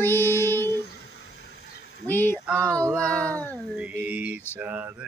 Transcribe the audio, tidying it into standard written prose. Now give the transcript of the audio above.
We all love each other.